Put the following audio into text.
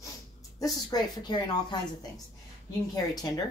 This is great for carrying all kinds of things. You can carry tinder.